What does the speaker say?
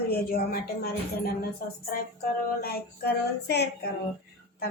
Video જોવા માટે મારી ચેનલને સબસ્ક્રાઈબ કરો, લાઈક કરો અને શેર કરો.